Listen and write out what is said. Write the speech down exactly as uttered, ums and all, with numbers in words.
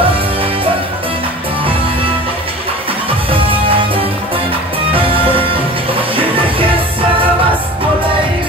Kelsa mast bo'laylik.